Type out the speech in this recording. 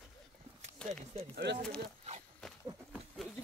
سری، سری، سری.